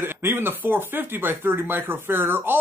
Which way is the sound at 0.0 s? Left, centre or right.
Right.